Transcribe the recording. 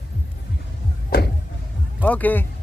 Okay.